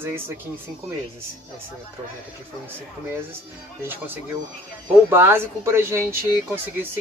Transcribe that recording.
Isso aqui em 5 meses. Esse projeto aqui foi em 5 meses. A gente conseguiu pôr o básico para a gente conseguir seguir.